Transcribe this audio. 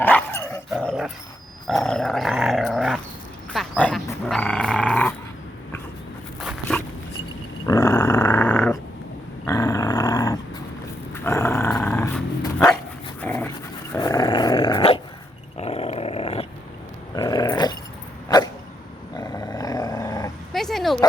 ไปไปไป ไม่สนุก